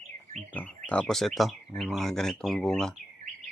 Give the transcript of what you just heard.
Ito. Tapos ito, may mga ganitong bunga.